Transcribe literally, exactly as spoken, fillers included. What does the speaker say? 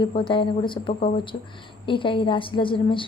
పోతాయని కూడా చెప్పుకోవచ్చు. ఇక ఈ రాశిలో జన్మించిన.